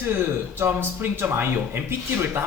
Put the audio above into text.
project.spring.io MPT로 일단.